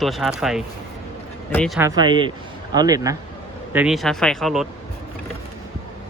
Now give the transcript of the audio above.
ตัวชาร์จไฟ อันนี้ชาร์จไฟ outlet นะแต่นี้ชาร์จไฟเข้ารถ